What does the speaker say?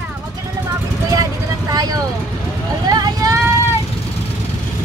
Huwag ka na lumapit, kuya. Dito lang tayo. Ala, ayan!